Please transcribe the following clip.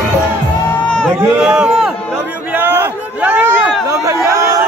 देखिए। Love you भैया, love you भैया।